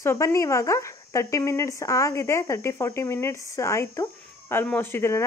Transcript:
So ಬನ್ನಿ, ಇವಾಗ 30 minutes ಆಗಿದೆ, 30-40 ಮಿನಿಟ್ಸ್ ಆಯಿತು ಆಲ್ಮೋಸ್ಟ್. ಇದನ್ನು.